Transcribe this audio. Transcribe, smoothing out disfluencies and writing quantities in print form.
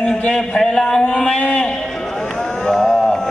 के फैला हूँ मैं। वाह।